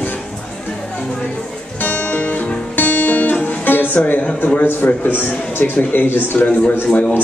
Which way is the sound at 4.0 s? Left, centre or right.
Left.